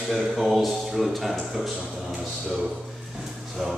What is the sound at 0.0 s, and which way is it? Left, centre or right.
A man's voice, centre.